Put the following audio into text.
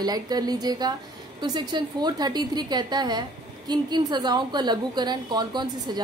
Highlight कर लीजिएगा। तो सेक्शन 433 कहता है किन किन सजाओं का लघुकरण, कौन कौन सी सजा।